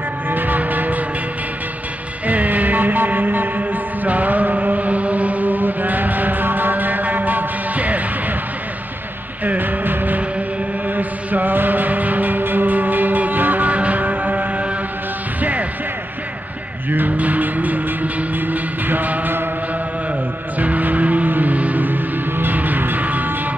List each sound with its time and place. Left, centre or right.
0.3 s music: right
2.2 s music: right
9.4 s music: right
16.9 s music: right
20.5 s music: right